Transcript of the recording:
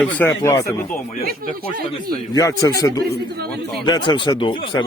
Все платимо. Вдома, я де хоч, там і стою. Як це все де це все?